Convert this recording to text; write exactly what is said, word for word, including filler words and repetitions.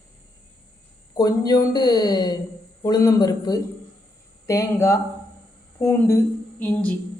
கொஞ்சோண்டு உளுந்தம்பருப்பு, தேங்காய், பூண்டு, இஞ்சி.